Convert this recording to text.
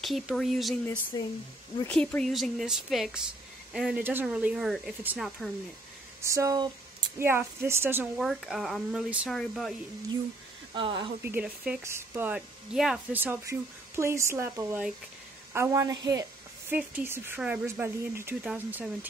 Keep reusing this thing, keep reusing this fix, and it doesn't really hurt if it's not permanent. So yeah, if this doesn't work, I'm really sorry about you. I hope you get it fixed, but yeah, if this helps you, please slap a like. I want to hit 50 subscribers by the end of 2017.